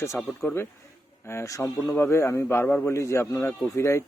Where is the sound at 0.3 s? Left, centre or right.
Left.